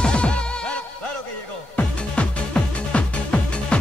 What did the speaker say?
Claro que llegó.